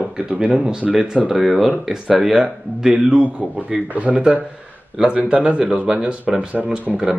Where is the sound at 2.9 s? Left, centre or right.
Right.